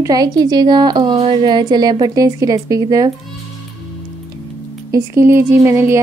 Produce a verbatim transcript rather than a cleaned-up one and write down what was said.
Try कीजिएगा। और चले अब बढ़ते हैं इसकी रेसिपी की तरफ। इसके लिए जी मैंने लिया।